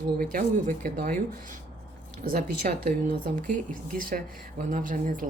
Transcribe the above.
Витягую, викидаю, запечатаю на замки, і більше вона вже не зла.